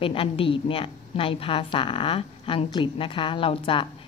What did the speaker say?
เป็นอดีตเนี่ยในภาษาอังกฤษนะคะ เราจะ